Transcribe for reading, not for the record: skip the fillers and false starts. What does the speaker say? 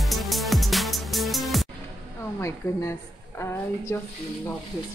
Oh my goodness, I just love this.